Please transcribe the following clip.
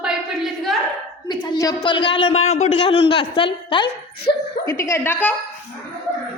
पाय पडलेत घर, मी चालले. चप्पल घालून बाळा, बूट घालून घास. चल चल, किती काय दाखव.